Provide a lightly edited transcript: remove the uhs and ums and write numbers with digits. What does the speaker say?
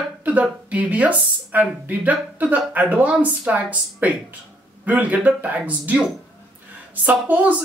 The TDS and deduct the advance tax paid. We will get the tax due. Suppose